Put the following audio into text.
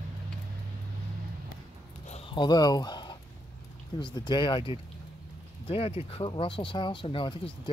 Although, it was the day I did Kurt Russell's house, or no, I think it was the